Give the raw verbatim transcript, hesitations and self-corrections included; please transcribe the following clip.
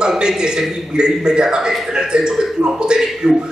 Totalmente eseguibile immediatamente, nel senso che tu non potevi più.